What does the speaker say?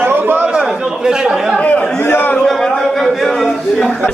Ih, ó, meteu o cabelo, ixi.